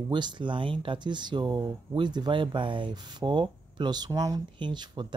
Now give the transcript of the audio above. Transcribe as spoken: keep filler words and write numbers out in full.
Waistline, that is your waist divided by four plus one inch for that.